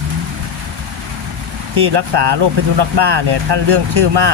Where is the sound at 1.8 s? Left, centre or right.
Right.